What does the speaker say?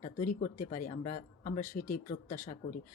তৈরি করতে পারি, আমরা সেটাই প্রত্যাশা করি।